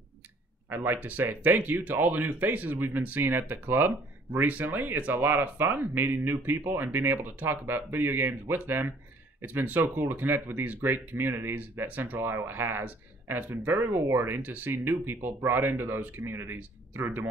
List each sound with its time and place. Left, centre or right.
0.7 s speech: right